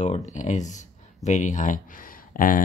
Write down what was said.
Load is very high. And